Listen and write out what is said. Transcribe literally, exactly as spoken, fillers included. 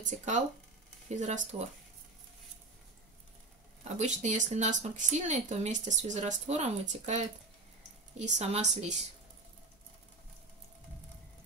Вытекал физраствор. Обычно, если насморк сильный, то вместе с физраствором вытекает и сама слизь.